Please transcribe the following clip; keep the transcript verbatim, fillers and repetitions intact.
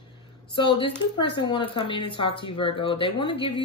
So this new person wanna come in and talk to you, Virgo. They wanna give you